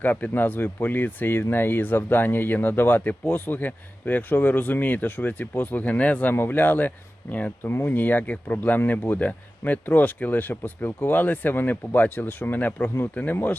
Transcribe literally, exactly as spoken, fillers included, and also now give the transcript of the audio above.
Під назвою поліція, і в неї завдання є надавати послуги. То якщо ви розумієте, що ви ці послуги не замовляли, е, тому ніяких проблем не буде. Ми трошки лише поспілкувалися, вони побачили, що мене прогнути не можна.